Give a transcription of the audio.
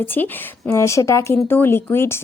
সেটা কিন্তু লিকুইড।